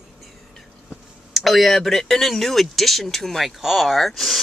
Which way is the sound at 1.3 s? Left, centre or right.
Centre.